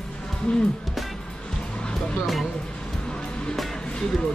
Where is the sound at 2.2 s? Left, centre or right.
Centre.